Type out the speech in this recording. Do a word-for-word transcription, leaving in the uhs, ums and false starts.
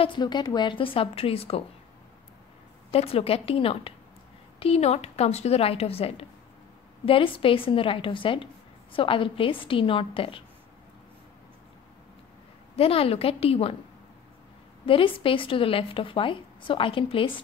Let's look at where the subtrees go. Let's look at T naught. T naught comes to the right of Z. There is space in the right of Z, so I will place T naught there. Then I look at T one. There is space to the left of Y, so I can place